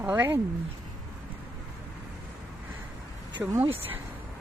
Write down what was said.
Але ні. Чомусь.